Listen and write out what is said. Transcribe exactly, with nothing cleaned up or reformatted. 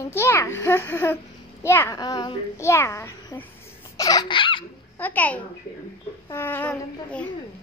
Yeah. Yeah, um, yeah. Okay. Um, yeah.